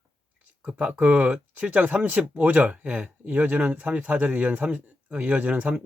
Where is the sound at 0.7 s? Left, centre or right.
Centre.